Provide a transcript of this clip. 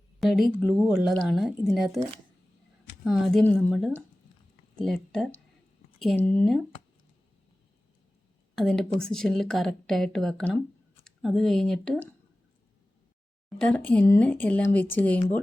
Already glue ഉള്ളതാണ്. ഇതിന്റെ അകത്ത് ആദ്യം നമ്മൾ ലെറ്റർ എൻ അതിന്റെ പൊസിഷനിൽ കറക്റ്റായിട്ട് വെക്കണം. അത് കഴിഞ്ഞിട്ട് ലെറ്റർ എൻ എല്ലാം വെച്ച് കഴിയുമ്പോൾ.